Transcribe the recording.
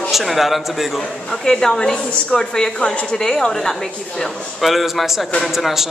Trinidad and Tobago. Okay, Dominic, you scored for your country today. How did that make you feel? Well, it was my second international